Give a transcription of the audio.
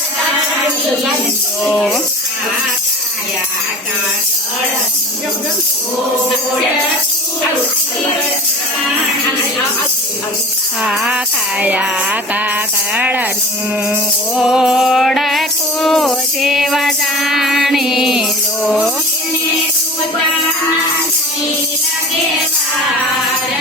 આ કાયા કાગળનું ઓળખો જેવા જાણી લો.